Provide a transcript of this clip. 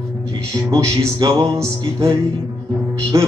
Dziś musi z gałązki tej krzywej.